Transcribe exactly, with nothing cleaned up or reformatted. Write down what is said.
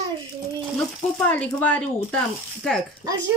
Ну, покупали, говорю, там как? А.